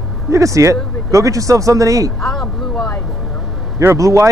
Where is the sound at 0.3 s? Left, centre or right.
Right.